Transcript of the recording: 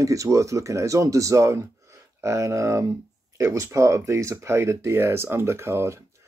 Think it's worth looking at. It's on DAZN, and it was part of the Zepeda Diaz undercard.